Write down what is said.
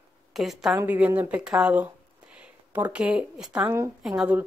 que están viviendo en pecado, porque están en adulterio.